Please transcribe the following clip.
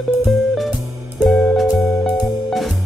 (no speech)